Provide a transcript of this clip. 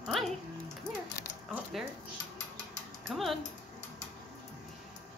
Hi, come here. Oh, there. Come on.